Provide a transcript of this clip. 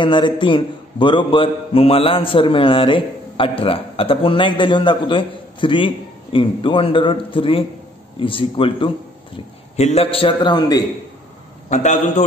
येणार आहे 3, बरोबर. मग मला आन्सर मिळणार आहे 18. आता पुन्हा एकदा लिहून दाखवतोय, 3 into under root 3 is equal to 3. हे लक्षात राहून दे. आता अजून थोडं.